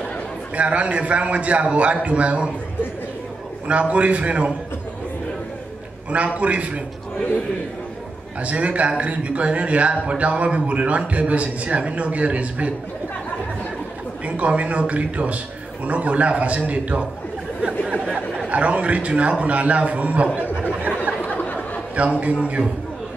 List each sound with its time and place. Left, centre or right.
0.6 s a man's voice: right
3.6 s a man's voice: right
6.0 s a man's voice: right
8.4 s a man's voice: right
14.2 s a man's voice: right
17.6 s chatter: right
18.5 s a man's voice: right
21.2 s a sound: left
22.2 s a man's voice: right